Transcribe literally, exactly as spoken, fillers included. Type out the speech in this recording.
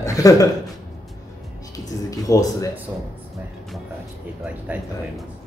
引き続きホースで。そうですね。また来ていただきたいと思います。